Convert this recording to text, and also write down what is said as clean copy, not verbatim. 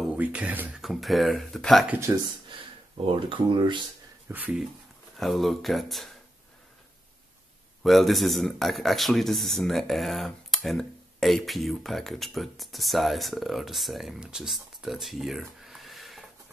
We can compare the packages or the coolers. If we have a look at, well, this is an APU package, but the size are the same, just that here.